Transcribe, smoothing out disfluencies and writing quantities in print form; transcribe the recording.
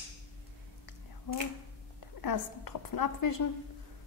Jawohl. Den ersten Tropfen abwischen.